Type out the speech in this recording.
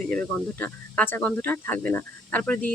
যাবে গন্ধটা, কাঁচা গন্ধটা আর থাকবে না। তারপরে দিয়ে